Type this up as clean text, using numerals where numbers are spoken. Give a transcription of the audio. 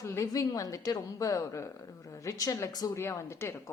Living வந்துட்டு ரொம்ப ஒரு ரிச் அண்ட் லக்ஸூரியாக வந்துட்டு இருக்கும்.